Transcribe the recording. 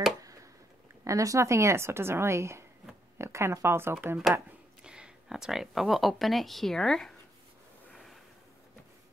And there's nothing in it, so it doesn't really, it kind of falls open, but that's right. But we'll open it here.